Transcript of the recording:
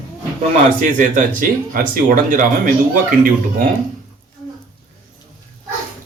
அப்புறமா அரிசியை சேர்த்தாச்சு. அரிசி உடஞ்சிடாமல் மெதுவாக கிண்டி விட்டுப்போம்.